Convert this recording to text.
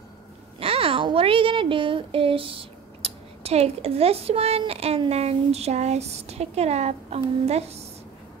Now, what are you going to do is take this one and then just pick it up on this.